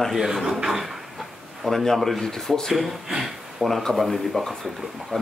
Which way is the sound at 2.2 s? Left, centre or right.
Centre.